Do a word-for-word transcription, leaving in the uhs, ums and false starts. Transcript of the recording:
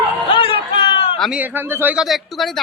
আমি এখান থেকে সৈকত একটুখানি।